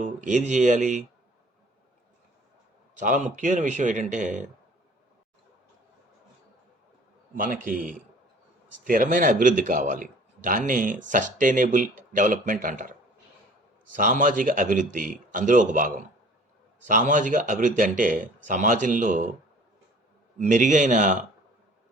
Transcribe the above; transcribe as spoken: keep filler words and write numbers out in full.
ఏది చేయాలి? చాలా ముఖ్యమైన విషయం ఏంటంటే మనకి స్థిరమైన అభివృద్ధి కావాలి. దాన్ని సస్టైనబుల్ డెవలప్మెంట్ అంటారు. సామాజిక అభివృద్ధి అందులో ఒక భాగం. సామాజిక అభివృద్ధి అంటే సమాజంలో మెరుగైన.